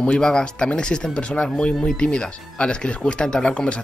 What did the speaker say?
Muy vagas, también existen personas muy muy tímidas, a las que les cuesta entablar conversaciones.